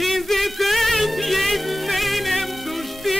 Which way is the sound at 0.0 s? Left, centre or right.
Centre.